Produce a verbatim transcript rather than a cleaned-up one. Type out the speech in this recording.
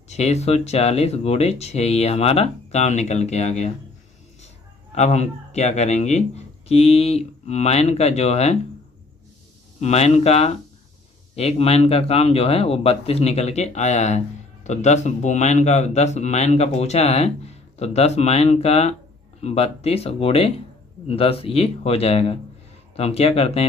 छः सौ चालीस गुणे छः, ये हमारा काम निकल के आ गया। अब हम क्या करेंगे कि मैन का जो है, मैन का एक मैन का काम जो है वो बत्तीस निकल के आया है, तो दस वुमेन का दस मैन का पूछा है, तो दस मैन का बत्तीस गुणे दस ये हो जाएगा। तो हम क्या करते हैं।